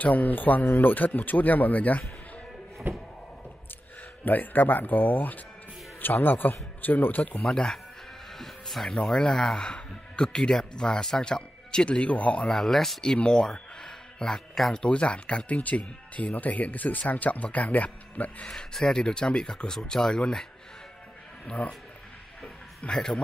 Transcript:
Trong khoang nội thất một chút nhé mọi người nhé. Đấy, các bạn có choáng ngợp không trước nội thất của Mazda? Phải nói là cực kỳ đẹp và sang trọng. Triết lý của họ là less is more, là càng tối giản càng tinh chỉnh thì nó thể hiện cái sự sang trọng và càng đẹp. Đấy, xe thì được trang bị cả cửa sổ trời luôn này. Đó. Hệ thống.